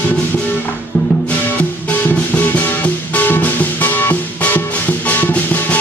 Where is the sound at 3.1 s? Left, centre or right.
Left.